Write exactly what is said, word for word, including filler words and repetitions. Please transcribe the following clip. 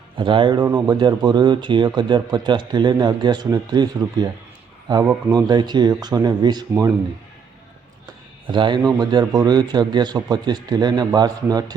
રાયડોનો બજાર ભાવ રહ્યો છે એક હજાર પચાસથી લઈને અગિયારસો ને ત્રીસ રૂપિયા. આવક નોંધાઈ છે એકસો ને વીસ મણની. રાઈનો બજાર ભાવ રહ્યો છે અગિયારસો પચીસથી લઈને બારસો ને.